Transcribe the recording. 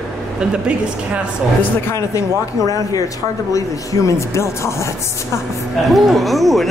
Than the biggest castle. This is the kind of thing, walking around here, it's hard to believe that humans built all that stuff. Ooh, ooh, and